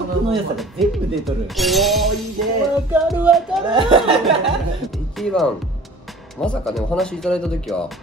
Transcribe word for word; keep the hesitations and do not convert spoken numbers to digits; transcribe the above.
の良さが全部出とる。おー、いいね。わかるわかる。エイティワン、まさかね、お話いただいた時は。